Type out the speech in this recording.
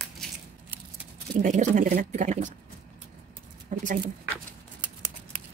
Kayak gini terus nanti juga enak dimasak. Nanti pisahin semua.